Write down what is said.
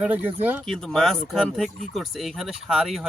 কিন্তু মাঝখান থেকে কি করছে, এইখানে সারি হয়।